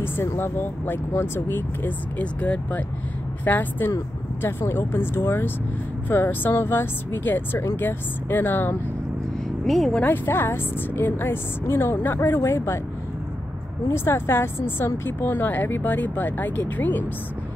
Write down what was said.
Decent level, like once a week is good, but fasting definitely opens doors. For some of us, we get certain gifts, and me, when I fast, and I, you know, not right away, but when you start fasting, some people, not everybody, but I get dreams.